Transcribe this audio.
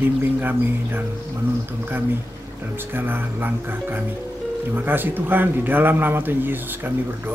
Membimbing kami dan menuntun kami dalam segala langkah kami. Terima kasih Tuhan, di dalam nama Tuhan Yesus kami berdoa.